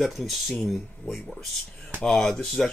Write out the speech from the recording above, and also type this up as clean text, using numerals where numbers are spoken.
Definitely seen way worse. This is actually.